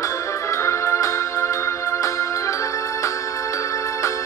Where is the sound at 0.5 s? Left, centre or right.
Left.